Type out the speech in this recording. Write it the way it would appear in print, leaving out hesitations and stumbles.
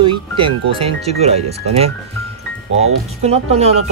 1.5センチぐらいですかね。わあ、大きくなったね、あなた。